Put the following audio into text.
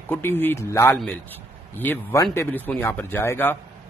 कुटी हुई लाल मिर्च, ये 1 टेबल स्पून यहाँ पर जाएगा।